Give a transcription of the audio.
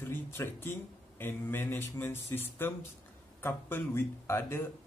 Tracking and management systems coupled with other